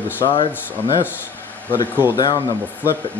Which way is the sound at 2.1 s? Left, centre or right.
Left.